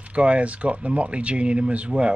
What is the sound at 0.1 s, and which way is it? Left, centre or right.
Speech, right.